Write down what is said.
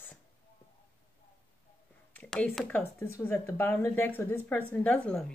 The Ace of Cups. This was at the bottom of the deck, so this person does love you.